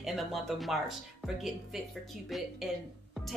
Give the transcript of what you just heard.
In the month of March for getting fit for Cupid and